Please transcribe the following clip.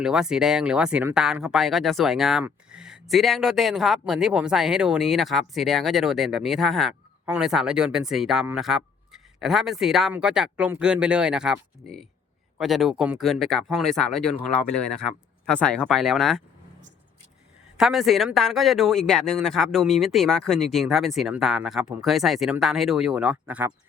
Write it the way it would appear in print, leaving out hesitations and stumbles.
หรือว่าสีแดงหรือว่าสีน้ำตาลเข้าไปก็จะสวยงาม สีแดงโดดเด่นครับเหมือนที่ผมใส่ให้ดูนี้นะครับ สีแดงก็จะโดดเด่นแบบนี้ถ้าหากห้องโดยสารรถยนต์เป็นสีดำนะครับ แต่ถ้าเป็นสีดำก็จะกลมกลืนไปเลยนะครับนี่ ก็จะดูกลมกลืนไปกับห้องโดยสารรถยนต์ของเราไปเลยนะครับ ถ้าใส่เข้าไปแล้วนะ ถ้าเป็นสีน้ำตาลก็จะดูอีกแบบหนึ่งนะครับ ดูมีมิติมากขึ้นจริงๆ ถ้าเป็นสีน้ำตาลนะครับ ผมเคยใส่สีน้ำตาลให้ดูอยู่เนาะนะครับ